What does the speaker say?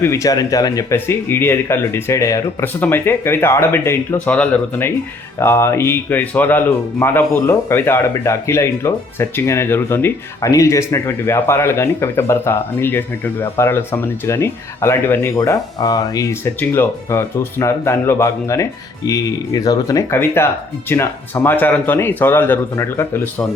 విచారించాలని చెప్పేసి ఈడీ అధికారులు డిసైడ్ అయ్యారు. ప్రస్తుతం అయితే కవిత ఆడబిడ్డ ఇంట్లో సోదాలు జరుగుతున్నాయి. ఈ సోదాలు మాదాపూర్లో కవిత ఆడబిడ్డ అఖిల ఇంట్లో సెర్చింగ్ అనేది జరుగుతుంది. అనిల్ చేసినటువంటి వ్యాపారాలు కానీ, కవిత భర్త అనిల్ చేసినటువంటి వ్యాపారాలకు సంబంధించి కానీ అలాంటివన్నీ కూడా ఈ సెర్చింగ్లో చూస్తున్నారు. దానిలో భాగంగానే ఈ జరుగుతున్నాయి. కవిత ఇచ్చిన సమాచారంతోనే ఈ సోదాలు జరుగుతున్నట్లుగా తెలుస్తోంది.